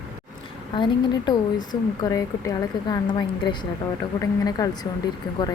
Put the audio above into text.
അവനിങ്ങനെ ടോയ്സും കുറേ കുട്ടികളൊക്കെ കാണുന്നത് ഭയങ്കര ഇഷ്ടമാണ് കേട്ടോ. അവരുടെ കൂടെ ഇങ്ങനെ കളിച്ചുകൊണ്ടിരിക്കും കുറേ.